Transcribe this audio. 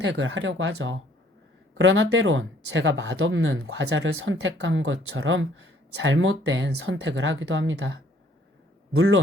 선택을 하려고 하죠. 그러나 때론 제가 맛없는 과자를 선택한 것처럼 잘못된 선택을 하기도 합니다. 물론